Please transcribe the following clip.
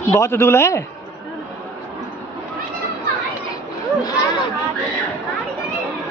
बहुत दूर है।